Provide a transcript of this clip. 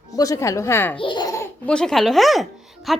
বসে খেলো, হ্যাঁ বসে খেলো, হ্যাঁ।